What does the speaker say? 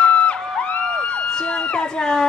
希望大家。